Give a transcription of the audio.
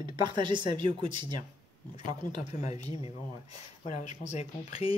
partager sa vie au quotidien. Bon, je raconte un peu ma vie, mais bon, voilà, je pense que vous avez compris.